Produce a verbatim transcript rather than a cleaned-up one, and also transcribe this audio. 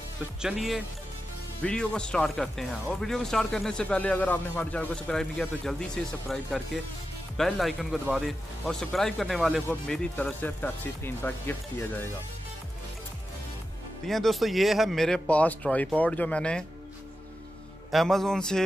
तो चलिए वीडियो को स्टार्ट करते हैं। और वीडियो को स्टार्ट करने से पहले अगर आपने हमारे चैनल को सब्सक्राइब नहीं किया तो जल्दी से सब्सक्राइब करके बेल आइकन को दबा दें और सब्सक्राइब करने वाले को मेरी तरफ से पेप्सी तीन पैक गिफ्ट दिया जाएगा। तो ये दोस्तों, ये है मेरे पास ट्राइपॉड जो मैंने अमेज़ोन से।